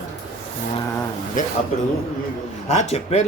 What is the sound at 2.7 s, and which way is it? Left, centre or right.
Speech, left.